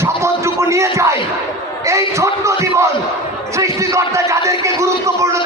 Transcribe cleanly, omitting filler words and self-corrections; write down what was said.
শপথটুকু নিয়ে যাই। এই ছোট্ট জীবন সৃষ্টিকর্তা যাদেরকে গুরুত্বপূর্ণ।